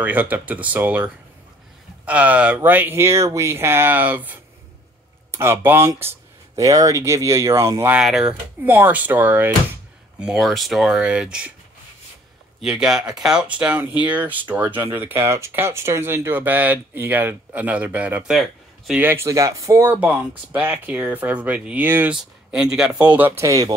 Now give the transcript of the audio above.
Hooked up to the solar. Right here we have bunks. They already give you your own ladder. More storage. More storage. You got a couch down here, storage under the couch. Couch turns into a bed, and you got another bed up there. So you actually got four bunks back here for everybody to use, and you got a fold-up table.